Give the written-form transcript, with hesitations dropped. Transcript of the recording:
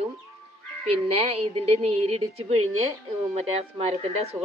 പിന്നെ ഇതിന്റെ നീരിടിച്ച് പിഴിഞ്ഞ് മറ്റേ അസ്മാരത്തിന്റെ അസുഖം.